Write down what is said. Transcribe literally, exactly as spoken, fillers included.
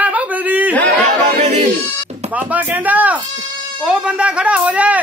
بابے دی، جے بابے دی۔ بابا کہندا اوہ بندہ کھڑا ہو جائے۔